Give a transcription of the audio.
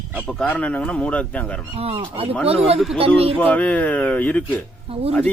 அப்போ காரணம் என்னங்கன்னா மூடாக்கு தான் காரணம். அது மண் வந்து பொது பொதுப்பாகவே இருக்கு. உறிஞ்சி.